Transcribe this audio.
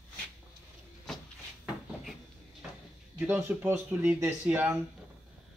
You don't supposed to leave the C-arm.